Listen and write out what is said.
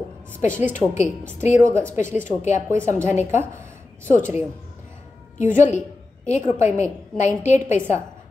Specialist होके, स्त्री रोग स्पेशलिस्ट होके आपको ये समझाने का सोच रही हूँ। यूजुअली 1 रुपये में 98 पैसा।